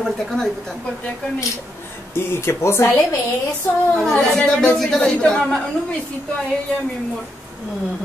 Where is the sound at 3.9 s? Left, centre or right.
Centre.